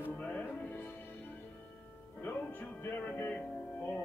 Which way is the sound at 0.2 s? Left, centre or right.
Left.